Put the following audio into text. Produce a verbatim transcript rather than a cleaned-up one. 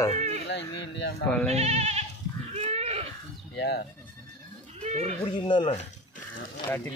பழைய ஒரு பிடிச்சிருந்தா.